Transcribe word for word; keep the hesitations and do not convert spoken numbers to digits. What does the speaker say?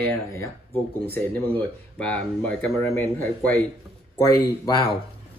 Này á, vô cùng xịn nha mọi người. Và mời cameraman có thể quay quay vào.